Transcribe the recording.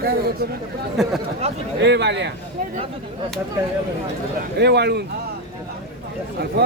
ए बाल्या, ए वाळून.